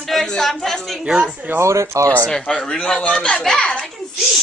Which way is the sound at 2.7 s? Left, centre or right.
Left.